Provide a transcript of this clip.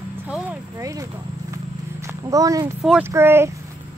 Tell them what grade you're going. I'm going in fourth grade.